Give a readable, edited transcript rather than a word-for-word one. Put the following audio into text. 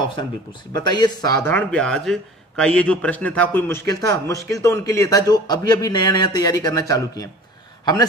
Option बिल्कुल सही। बताइए साधारण ब्याज का ये जो प्रश्न था कोई मुश्किल था? मुश्किल तो उनके लिए था जो अभी अभी नया नया तैयारी करना चालू किए। हमने।